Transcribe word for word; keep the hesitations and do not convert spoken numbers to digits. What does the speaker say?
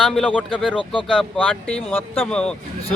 సునామీలో కొట్టుకపోయారు. ఒక్కొక్క పార్టీ మొత్తం.